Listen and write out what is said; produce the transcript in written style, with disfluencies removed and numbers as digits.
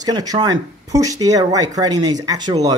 It's going to try and push the air away, creating these axial loads.